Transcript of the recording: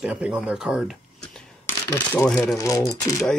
Stamping on their card. Let's go ahead and roll 2 dice.